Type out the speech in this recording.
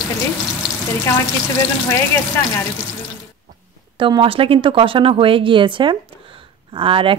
ফেলি। এদিকে আমার কিছু বেগুন হয়ে গেছে, আমি আরও কিছু বেগুন। তো মশলা কিন্তু কষানো হয়ে গিয়েছে। আর